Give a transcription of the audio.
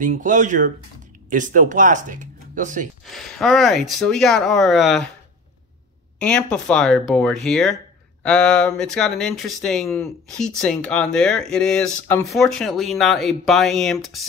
The enclosure is still plastic. You'll see. All right, so we got our amplifier board here. It's got an interesting heatsink on there. It is unfortunately not a biamped